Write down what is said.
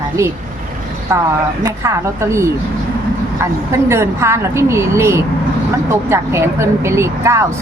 เลข แม่ค้าลอตเตอรี่ อันเพิ่นเดินผ่านแล้วที่มีเลขมันตกจากแผงเพิ่นเป็นเลข